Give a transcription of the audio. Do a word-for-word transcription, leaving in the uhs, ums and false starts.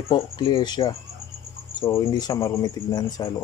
Po, clear siya. So hindi siya marumi tignan sa loob.